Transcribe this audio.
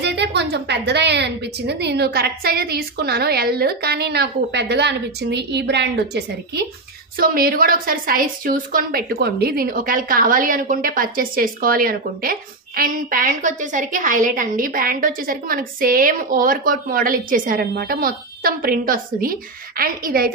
అయితే కొంచెం పెద్దదా అనిపించింది. నేను కరెక్ట్ సైజే తీసుకున్నాను ఎల్, కానీ నాకు పెద్దగా అనిపించింది ఈ బ్రాండ్ వచ్చేసరికి. సో మీరు కూడా ఒకసారి సైజ్ చూసుకొని పెట్టుకోండి దీన్ని, ఒకవేళ కావాలి అనుకుంటే పర్చేస్ చేసుకోవాలి అనుకుంటే. అండ్ ప్యాంట్కి వచ్చేసరికి హైలైట్ అండి. ప్యాంట్ వచ్చేసరికి మనకు same over coat model ఇచ్చేసారనమాట, మొత్తం ప్రింట్ వస్తుంది. అండ్ ఇదైతే